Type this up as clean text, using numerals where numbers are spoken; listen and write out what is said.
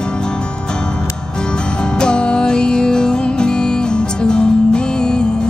What you mean to me.